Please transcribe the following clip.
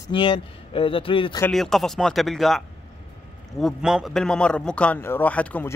اثنين، إذا تريد تخلي القفص مالته بالقاع وبالممر بمكان راحتكم.